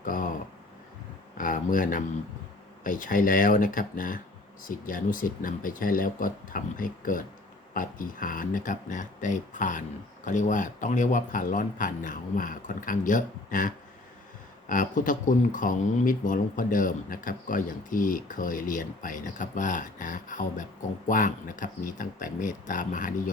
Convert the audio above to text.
ก็ เมื่อนำ ไปใช้แล้วนะครับนะศิษยานุศิษย์นำไปใช้แล้วก็ทำให้เกิดปาฏิหาริย์นะครับนะได้ผ่านเขาเรียกว่าต้องเรียกว่าผ่านร้อนผ่านหนาวมาค่อนข้างเยอะนะ พุทธคุณของมิตรหมอหลวงพ่อเดิมนะครับ ก็อย่างที่เคยเรียนไปนะครับว่านะเอาแบบกว้างๆนะครับ มีตั้งแต่เมตตามหานิยม